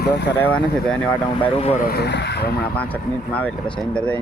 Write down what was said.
દોસ્તર આવ્યા નથી તો એની વાટે હું બહાર ઊભો રહું છું. હવે હમણાં 5 મિનિટમાં આવે એટલે પછી અંદર જઈને.